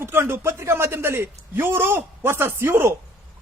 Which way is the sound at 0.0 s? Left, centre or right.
Right.